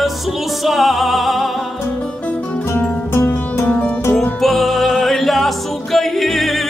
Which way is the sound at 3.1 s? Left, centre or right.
Left.